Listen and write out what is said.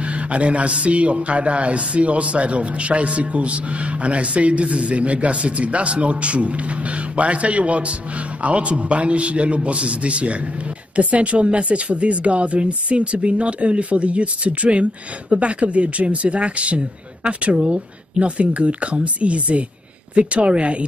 And then I see Okada, I see all sides of tricycles, and I say this is a mega city. That's not true. But I tell you what, I want to banish yellow buses this year. The central message for this gathering seemed to be not only for the youths to dream, but back up their dreams with action. After all, nothing good comes easy. Victoria.